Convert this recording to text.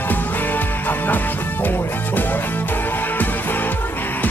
I'm not your boy toy.